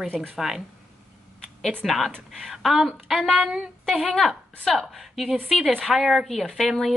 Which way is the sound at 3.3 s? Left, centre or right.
Right.